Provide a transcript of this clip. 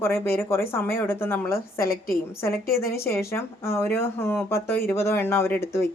കുറേ പേര് കുറേ സമയമെടുത്ത് നമ്മൾ സെലക്ട് ചെയ്യും. സെലക്ട് ചെയ്തതിന് ശേഷം ഒരു 10ഓ 20ഓ എണ്ണം അവരെടുത്ത് വയ്ക്കും.